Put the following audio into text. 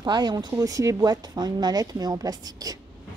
Et on trouve aussi les boîtes, enfin une mallette mais en plastique.